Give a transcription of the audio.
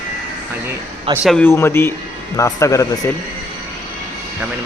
आणि अशा व्ह्यूमध्ये नाश्ता करत असेल. कमेंट.